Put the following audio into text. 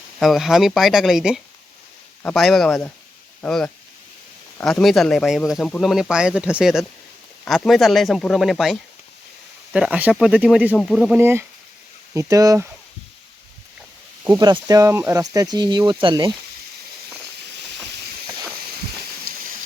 हा बघा, हा मी पाय टाकला इथे. हा पाय बघा माझा, हा बघा, आतमध्ये चालला आहे पाय. हे बघा, संपूर्णपणे पायाचं ठसे येतात, आतमध्ये चालला आहे संपूर्णपणे पाय. तर अशा पद्धतीमध्ये संपूर्णपणे इथं खूप रस्त्याची ही होत चालले.